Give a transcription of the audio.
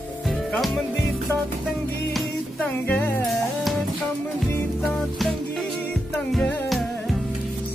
کم دی تاں تنگی تنگے، کم دی تاں تنگی تنگے۔